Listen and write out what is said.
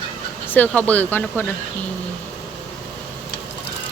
ເຊີເຂົ້າເບີກ່ອນທຸກຄົນເອີຍ. ນີ້